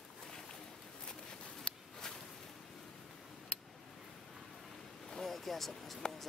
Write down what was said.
Maya kiya sa, maya.